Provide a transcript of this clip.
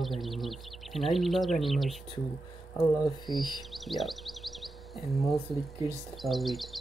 Animals, and I love animals too. I love fish, yeah, and mostly kids love it.